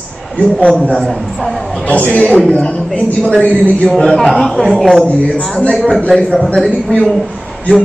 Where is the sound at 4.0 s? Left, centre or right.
Centre.